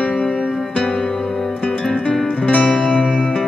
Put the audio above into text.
(no speech)